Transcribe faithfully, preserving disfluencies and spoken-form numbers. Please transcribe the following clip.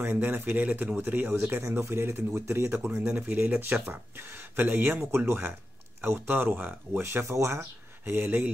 عندنا في ليلة وترية، أو إذا كانت عندهم في ليلة وترية تكون عندنا في ليلة شفع. فالأيام كلها أوتارها وشفعها هي ليلة.